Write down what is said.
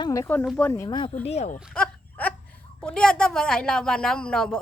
ในคนอุบลนี่มาผู้เดียว ผู้เดียวแต่ว่าไอ้เรามานำเนาะบ่